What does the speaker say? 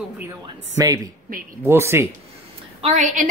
Will be the ones. Maybe. Maybe. We'll see. All right, and